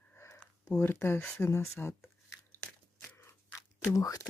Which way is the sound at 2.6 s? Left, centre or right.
Left.